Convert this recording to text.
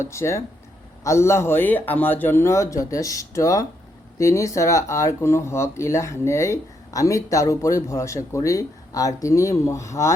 হচ্ছে, আল্লাহই আমার জন্য যথেষ্ট, তিনি ছাড়া আর কোনো হক ইলাহ নেই, আমি তার উপরে ভরসা করি, আর তিনি মহান।